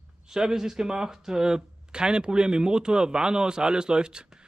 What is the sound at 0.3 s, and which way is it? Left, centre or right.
Speech, centre.